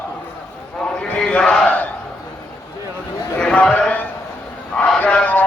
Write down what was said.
প্রতিটি জেলায় এভাবে।